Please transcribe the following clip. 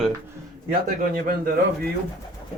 Ja tego nie będę robił.